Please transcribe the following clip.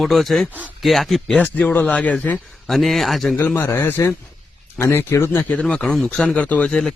મોટો છે કે આખી ભેંસ જેવડો લાગે છે અને આ જંગલમાં રહે છે અને ખેડૂતના ખેતરમાં ઘણું નુકસાન કરતો હોય છે. એટલે.